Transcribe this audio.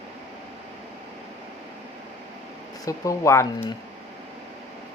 ซูเปอร์วัน